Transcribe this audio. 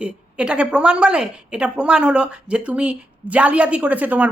এটাকে প্রমাণ বলে? এটা প্রমাণ হলো যে তুমি জালিয়াতি করেছে তোমার।